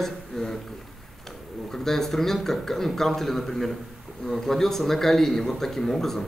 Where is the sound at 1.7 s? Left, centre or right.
Centre.